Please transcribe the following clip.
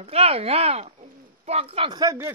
Ka nga, paka khe.